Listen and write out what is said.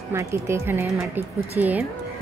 মাটিতে এখানে মাটি কুচিয়ে।